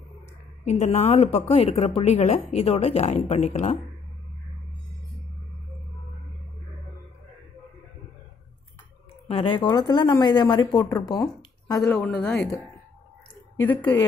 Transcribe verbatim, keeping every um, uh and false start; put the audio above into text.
இந்த நாலு பக்கம் இருக்கிற புள்ளிகளை இதோட ஜாயின் பண்ணிக்கலாம். நிறைய கோலத்தில் நம்ம இதே மாதிரி போட்டிருப்போம். அதில் ஒன்று தான் இது. இதுக்கு.